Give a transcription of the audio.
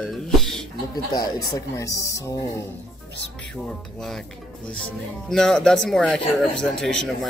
Look at that. It's like my soul. Just pure black, glistening. No, that's a more accurate representation of my